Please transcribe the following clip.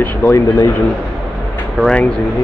Traditional Indonesian parangs in here.